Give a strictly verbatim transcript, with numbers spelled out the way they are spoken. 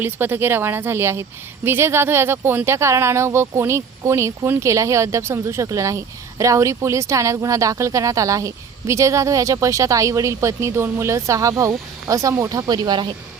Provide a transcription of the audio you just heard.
Police पथके रवाना झाली आहेत. विजय जाधव याचा कोणत्या कारणानं व कोणी कोणी खून केला हे अद्याप समजू शकलं नाही. राहुरी पोलीस ठाण्यात गुन्हा दाखल करण्यात आला आहे. विजय जाधव याच्या पश्चात आई, वडील, पत्नी, दोन मुलं, सहा भाऊ असा मोठा परिवार आहे.